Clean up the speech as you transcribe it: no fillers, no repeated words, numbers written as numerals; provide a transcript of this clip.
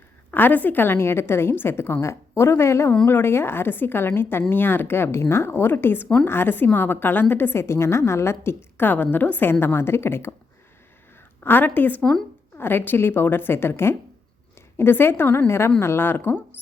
அரிசி கழனி எடுத்ததையும் சேர்த்துக்கோங்க. ஒருவேளை உங்களுடைய அரிசி கழனி தண்ணியாக இருக்குது அப்படின்னா 1 டீஸ்பூன் அரிசி மாவை கலந்துட்டு சேர்த்திங்கன்னா நல்லா திக்காக வந்துடும், சேர்ந்த மாதிரி கிடைக்கும். அரை teaspoon red chilli powder சேர்த்துருக்கேன். இது சேர்த்தோன்னா நிறம் நல்லாயிருக்கும்.